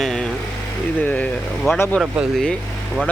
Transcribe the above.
இது வடபுற பகுதி.